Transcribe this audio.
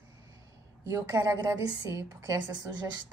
E eu quero agradecer, porque essa sugestão.